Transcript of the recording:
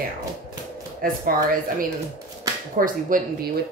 Now, as far as, I mean, of course he wouldn't be with